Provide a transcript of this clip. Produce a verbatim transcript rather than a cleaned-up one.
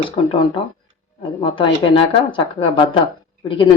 చూసుకుంటూ ఉంటాం. అది మొత్తం అయిపోయినాక చక్కగా బద్ద ఉడికిందని.